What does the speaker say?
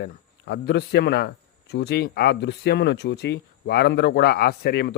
ఆ దృశ్యమును చూచి వారందరూ కూడా ఆశ్చర్యంతో.